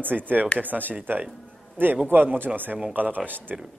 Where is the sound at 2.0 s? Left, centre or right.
Right.